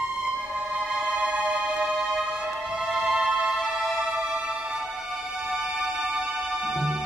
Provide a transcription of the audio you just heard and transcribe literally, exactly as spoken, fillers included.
(no speech)